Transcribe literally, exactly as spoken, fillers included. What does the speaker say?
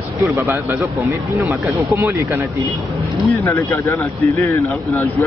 Toloba bazoforme bino makasi, okoma oleka na télé? Oui, naleka deya na télé, na joué.